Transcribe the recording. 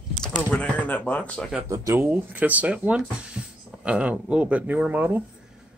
Over there in that box, I got the dual cassette one, a little bit newer model.